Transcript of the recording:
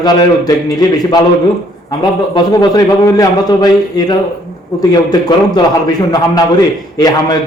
সরকারের উদ্যোগ নিলে বেশি ভালো হইব। আমরা বছর বছর এইভাবে বললে আমরা তো ভাই এটা উদ্যোগ গরম দরকার বেশি, অন্য হাম না করি এই হামে।